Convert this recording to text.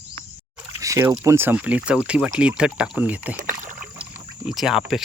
शेव पण संपली, चौथी बाटली इथंच टाकून घेते. हिची अपेक्षा.